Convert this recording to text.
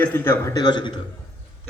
असतील त्या भाटेगावच्या तिथं.